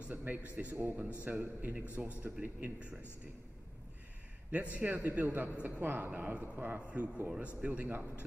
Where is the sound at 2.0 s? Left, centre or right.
Right.